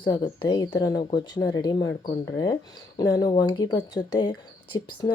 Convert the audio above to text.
ಆಗುತ್ತೆ ಈ ಥರ ನಾವು ಗೊಜ್ಜನ್ನ ರೆಡಿ ಮಾಡಿಕೊಂಡ್ರೆ. ನಾನು ವಾಂಗಿಬಾತ್ ಜೊತೆ ಚಿಪ್ಸ್ನ.